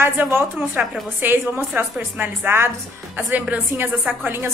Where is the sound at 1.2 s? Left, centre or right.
Right.